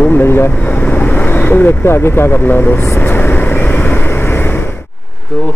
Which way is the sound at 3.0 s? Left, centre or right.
Left.